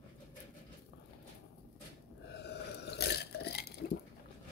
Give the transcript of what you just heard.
(no speech)